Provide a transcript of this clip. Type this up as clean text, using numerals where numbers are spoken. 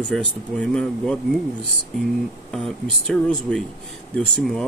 Verso do poema God Moves in a Mysterious Way. Deus se